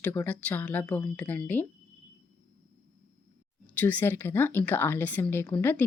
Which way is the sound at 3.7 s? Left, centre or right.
Centre.